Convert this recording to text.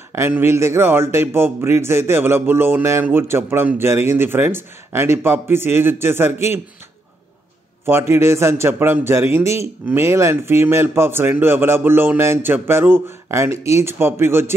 And వీళ్ళ దగ్గర all type of breeds అయితే అవైలబుల్లో ఉన్నాయని కూడా చెప్పడం జరిగింది ఫ్రెండ్స్. అండ్ ఈ పప్పీస్ ఏజ్ వచ్చేసరికి 40 డేస్ అని చెప్పడం జరిగింది. Male and female pups రెండు అవైలబుల్లో ఉన్నాయని చెప్పారు. అండ్ ఈచ్ పప్పీకి వచ్చి